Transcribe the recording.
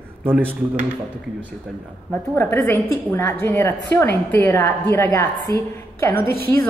Non escludono il fatto che io sia italiano. Ma tu rappresenti una generazione intera di ragazzi che hanno deciso